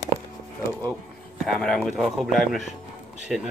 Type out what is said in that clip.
Oh, camera moet wel goed blijven zitten.